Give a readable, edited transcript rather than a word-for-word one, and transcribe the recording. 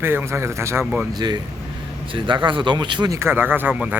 영상에서 다시 한번 이제 나가서 너무 추우니까 나가서 한번 다시.